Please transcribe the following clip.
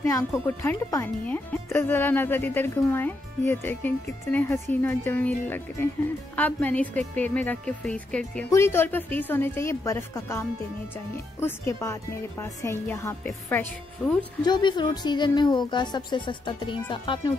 अपने आंखों को ठंड पानी है तो जरा नजर इधर घुमाएं, ये देखें कितने हसीन और जमील लग रहे हैं। अब मैंने इसको एक प्लेट में रख के फ्रीज कर दिया। पूरी तौर पर फ्रीज होने चाहिए, बर्फ का काम देने चाहिए। उसके बाद मेरे पास है यहाँ पे फ्रेश फ्रूट्स। जो भी फ्रूट सीजन में होगा सबसे सस्ता तरीन सा आपने।